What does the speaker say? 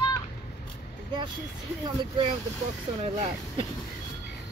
Now she's sitting on the ground with the box on her lap.